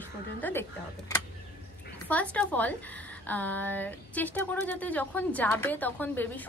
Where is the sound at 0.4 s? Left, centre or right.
Centre.